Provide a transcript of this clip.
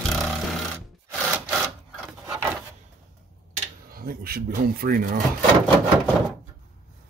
I think we should be home free now.